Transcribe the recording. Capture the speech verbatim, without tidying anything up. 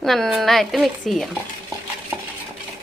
നന്നായിട്ട് മിക്സ് ചെയ്യാം.